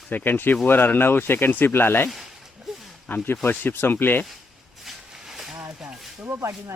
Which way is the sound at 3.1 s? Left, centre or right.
Left.